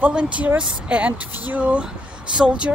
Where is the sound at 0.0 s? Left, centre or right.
Centre.